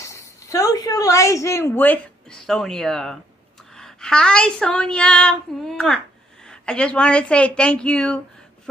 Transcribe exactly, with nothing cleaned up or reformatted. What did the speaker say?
Socializing with Sonia. Hi, Sonia. Mwah. I just want to say thank you.